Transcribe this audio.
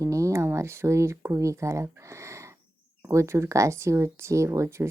নেই, আমার শরীর খুবই খারাপ, প্রচুর কাশি হচ্ছে, প্রচুর।